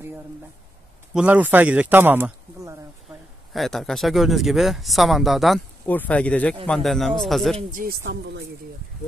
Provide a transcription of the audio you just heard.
Ben. Bunlar Urfa'ya gidecek tamamı. Bunlar Urfa'ya. Evet arkadaşlar, gördüğünüz gibi Samandağ'dan Urfa'ya gidecek mandalinalarımız hazır. Birinci İstanbul'a gidiyor.